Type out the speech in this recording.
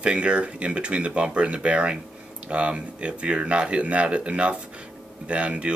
Finger in between the bumper and the bearing. If you're not hitting that enough, then do